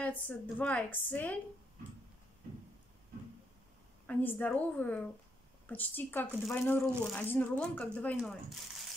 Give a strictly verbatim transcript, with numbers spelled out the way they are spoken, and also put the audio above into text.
два икс эль. Они здоровые, почти как двойной рулон. Один рулон как двойной.